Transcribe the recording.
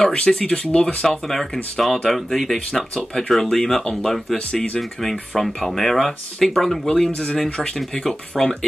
Norwich City just love a South American star, don't they? They've snapped up Pedro Lima on loan for the season, coming from Palmeiras. I think Brandon Williams is an interesting pickup from